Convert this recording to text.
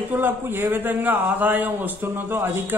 రైతులకు ఏ విధంగా ఆదాయం వస్తున్నదో అధిక.